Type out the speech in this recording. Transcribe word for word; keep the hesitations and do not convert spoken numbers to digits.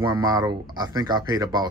One model, I think I paid about